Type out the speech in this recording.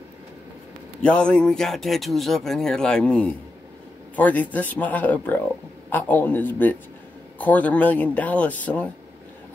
Y'all ain't even got tattoos up in here like me. 40, this my hood, bro. I own this bitch. $250,000, son.